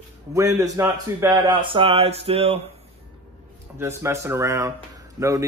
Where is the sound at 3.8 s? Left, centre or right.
Centre.